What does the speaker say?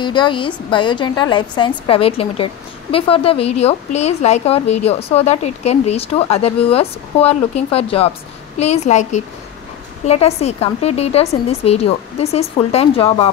Video is Biogenta Life Science Private Limited. Before the video, please like our video so that it can reach to other viewers who are looking for jobs. Please like it. Let us see complete details in this video. This is full-time job.